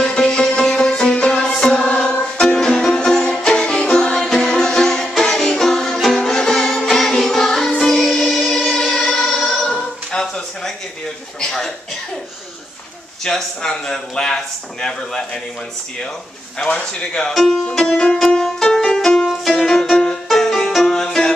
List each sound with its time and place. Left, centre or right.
0.0 s music: centre
9.4 s choir: centre
10.1 s a sound: centre
11.4 s chuckle: centre
13.2 s a sound: centre
16.5 s a man's voice: left
17.3 s speech: centre
17.6 s music: centre